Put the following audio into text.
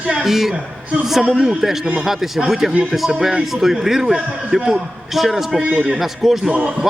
І самому теж намагатися витягнути себе з тої прірви, яку, ще раз повторюю, нас кожного.